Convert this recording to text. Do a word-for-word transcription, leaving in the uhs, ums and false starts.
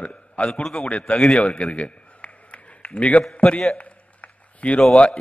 அது கொடுக்கக்கூடிய தகுதி அவருக்கு இருக்கு. மிகப்பெரிய ஹீரோவா.